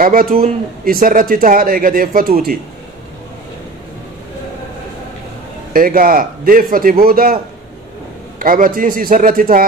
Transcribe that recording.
Qabatuun isarratti tahaadha eega deeffatuuti. Egaa deeffate booda qabatiinsi isarratti taha.